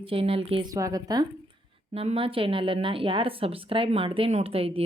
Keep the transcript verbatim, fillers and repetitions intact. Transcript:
ಚಾನಲ್ಗೆ ಸ್ವಾಗತ. ನಮ್ಮ ಚಾನಲನ್ನು ಯಾರು ಸಬ್ಸ್ಕ್ರೈಬ್ ಮಾಡದೆ ನೋಡ್ತಾ ಇದ್ದೀರಾ.